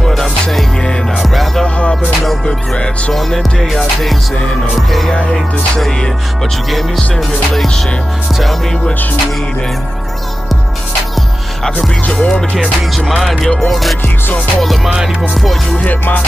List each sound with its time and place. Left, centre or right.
0.0 s music: centre
2.4 s music: centre
3.2 s music: centre
12.1 s music: left
12.5 s music: centre
15.8 s music: left